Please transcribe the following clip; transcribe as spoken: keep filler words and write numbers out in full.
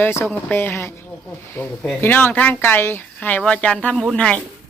อส่งกาแฟให้ ลงกาแฟ พี่น้องทางไกลให้ว่าจันทำบุญให้